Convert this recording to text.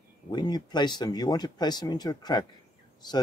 When you place them, you want to place them into a crack so